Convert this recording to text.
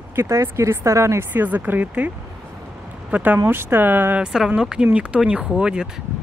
Китайские рестораны все закрыты, потому что все равно к ним никто не ходит.